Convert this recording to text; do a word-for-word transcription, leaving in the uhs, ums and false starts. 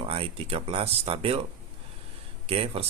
I tiga belas stabil. Oke, versi.